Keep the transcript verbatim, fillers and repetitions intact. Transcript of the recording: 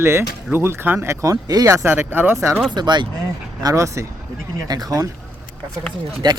রুহুল খান এখন এই আছে, আরেক আরো আছে, আরো আছে ভাই, আরো আছে। এখন। দেখ।